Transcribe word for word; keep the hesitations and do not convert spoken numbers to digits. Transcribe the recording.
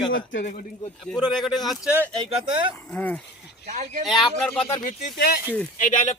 পুরো রেকর্ডিং হচ্ছে এই কথা। হ্যাঁ। এই আপনার কথার ভিত্তিতে এই ডায়লগ।